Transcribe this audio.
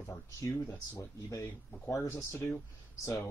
Our queue. That's what eBay requires us to do. So